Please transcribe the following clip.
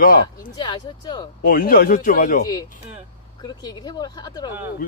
이제 아셨죠? 이제 아셨죠? 맞아. 응. 그렇게 얘기를 하더라고.